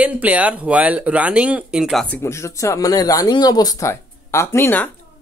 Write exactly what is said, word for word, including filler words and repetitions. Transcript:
Player while running in classic mode, সেটা হচ্ছে মানে রানিং অবস্থায় আপনি না।